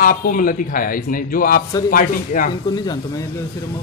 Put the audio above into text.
आपको मतलब दिखाया इसने जो आप सर पार्टी इनको नहीं जानता मैं, सिर्फ।